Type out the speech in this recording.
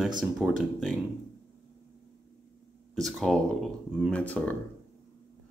Next important thing is called meta.